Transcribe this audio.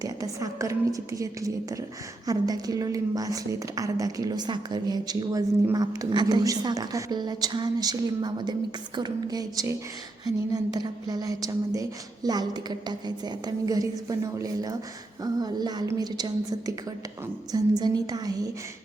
आता साखर मी किती घेतली आहे, तर अर्धा किलो लिंब असली तर अर्धा किलो साखर घ्यायची. वजनी माप तुम्ही घेऊ शकता. साखर आपल्याला छान अशी लिंबामध्ये मिक्स करून घ्यायचे आणि नंतर आपल्याला ह्याच्यामध्ये लाल तिखट टाकायचं आहे. आता मी घरीच बनवलेलं लाल मिरच्यांचं तिखट झणझणीत आहे.